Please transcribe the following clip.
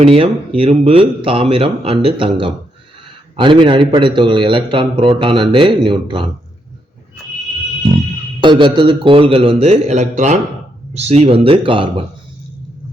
Aluminium, இரும்பு, தாமிரம் and தங்கம். அணுவின் அடிப்படை துகள்கள் electron, proton and neutron. அதுக்கு அடுத்தது கோள்கள் வந்து எலக்ட்ரான், சி வந்து கார்பன்.